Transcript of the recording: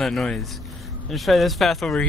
That noise. Let's try this path over here.